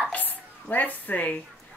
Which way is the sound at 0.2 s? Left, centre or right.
Left.